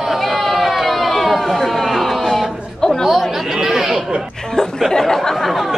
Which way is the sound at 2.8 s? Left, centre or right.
Centre.